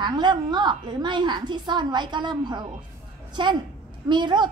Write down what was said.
างเริ่มงอกหรือไม่หางที่ซ่อนไว้ก็เริ่มโผล่เช่น มีโรค